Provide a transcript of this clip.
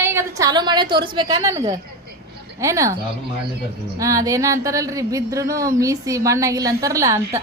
ಈಗ ಅದು ಚಾಲೂ ಮಾಡೇ ತೋರಿಸ್ಬೇಕಾ ನನ್ಗೆ? ಏನು? ಚಾಲು ಮಾಡಿ ತರ್ತೀನಿ. ಅದೇನ ಅಂತಾರಲ್ರಿ, ಬಿದ್ರೂ ಮೀಸಿ ಮಣ್ಣಾಗಿಲ್ಲ ಅಂತಾರಲ್ಲ ಅಂತ.